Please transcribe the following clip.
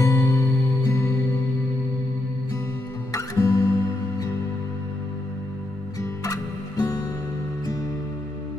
(no speech)